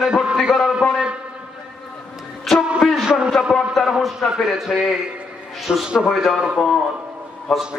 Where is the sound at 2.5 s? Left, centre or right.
Centre.